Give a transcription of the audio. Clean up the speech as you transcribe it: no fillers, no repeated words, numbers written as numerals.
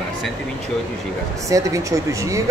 128 GB. 128 GB.